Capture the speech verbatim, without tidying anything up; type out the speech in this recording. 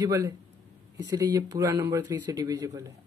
है, इसलिए ये पूरा नंबर थ्री से डिविजिबल है।